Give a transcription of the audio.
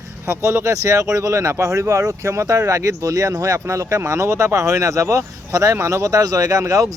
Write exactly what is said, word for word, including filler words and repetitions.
সকলোকে শ্বেয়াৰ কৰিবলৈ নাপাহৰিব আৰু ক্ষমতাৰ ৰাগীত বলিয়া নহয় আপোনালোকে মানৱতা পাহৰি নাযাব। সদায় মানৱতাৰ জয়গান গাওক।